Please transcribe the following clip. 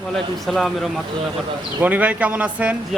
ওয়ালাইকুম সালাম রহমতুল্লাহ। গনি ভাই কেমন আছেন? জি।